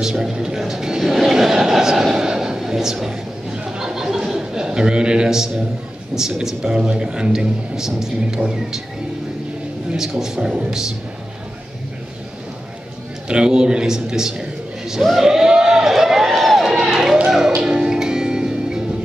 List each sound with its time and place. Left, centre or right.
0.0 s a man's voice: centre
0.6 s a sound: centre
6.1 s a man's voice: centre
9.9 s a man's voice: centre
13.3 s a man's voice: centre
15.1 s run: centre
17.6 s music: centre